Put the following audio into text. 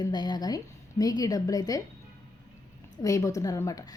అయినా కానీ మీకు ఈ డబ్బులు అయితే వేయబోతున్నారనమాట.